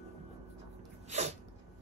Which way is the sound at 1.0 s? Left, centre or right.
Right.